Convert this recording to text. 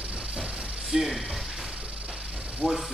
7, 8.